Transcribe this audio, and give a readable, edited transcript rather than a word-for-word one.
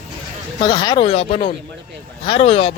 मग हार होयो बनवून, हार होयो.